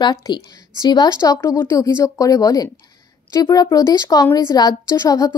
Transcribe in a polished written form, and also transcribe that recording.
প্রার্থী শ্রীবাস চক্রবর্তী অভিযোগ করে বলেন, ত্রিপুরা প্রদেশ কংগ্রেস রাজ্য সভাপতি।